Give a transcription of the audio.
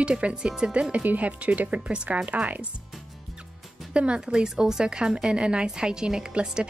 Different sets of them if you have two different prescribed eyes. The monthlies also come in a nice hygienic blister.